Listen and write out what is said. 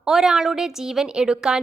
ഒരാളുടെ ജീവൻ എടുക്കാൻ.